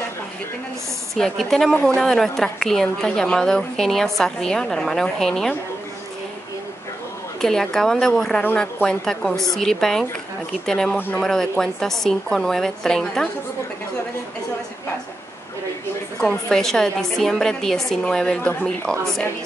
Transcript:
Sí, aquí tenemos una de nuestras clientas llamada Eugenia Sarria, la hermana Eugenia, que le acaban de borrar una cuenta con Citibank. Aquí tenemos número de cuenta 5930, con fecha de diciembre 19 del 2011.